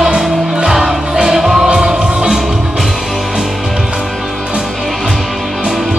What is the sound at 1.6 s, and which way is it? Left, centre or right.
Music, right.